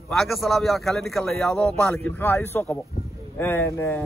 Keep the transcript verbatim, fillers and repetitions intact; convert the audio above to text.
Waxaan ka salaamayaa kale ninka la yaado bahalkii muxuu ahaa, ii soo qabo. Een,